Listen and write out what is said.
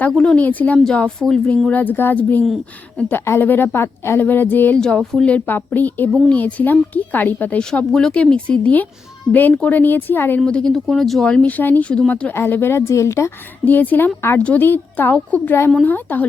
পাতাগুলো নিয়েছিলাম জবা ফুল, ভৃঙ্গরাজ গাছ, aloe vera jail, জবা ফুলের পাপড়ি এবং নিয়েছিলাম কি কারি পাতা। এই সবগুলোকে মিক্সি দিয়ে ব্লেন্ড করে নিয়েছি। আর এর মধ্যে কিন্তু কোনো জল মিশাইনি, শুধুমাত্র অ্যালোভেরা জেলটা দিয়েছিলাম। আর যদি তাও খুব ড্রাই মনে হয় তাহলে